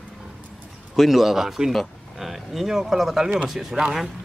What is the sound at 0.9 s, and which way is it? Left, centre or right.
Speech, centre.